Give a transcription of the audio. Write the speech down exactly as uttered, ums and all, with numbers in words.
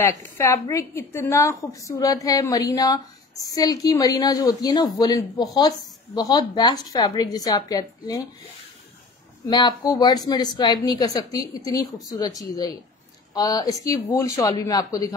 Fabric इतना खूबसूरत है, मरीना सिल्की मरीना जो होती है ना वुलन, बहुत बहुत बेस्ट फैब्रिक जिसे आप कहते हैं। मैं आपको वर्ड्स में डिस्क्राइब नहीं कर सकती, इतनी खूबसूरत चीज़ है ये। और इसकी वूल शॉल भी मैं आपको दिखा।